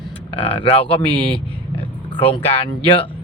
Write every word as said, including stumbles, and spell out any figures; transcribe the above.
เอ่อเราก็มี โครงการเยอะ